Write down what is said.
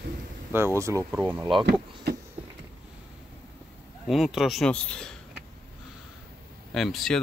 Da je vozilo u prvome laku. Unutrašnjost, M.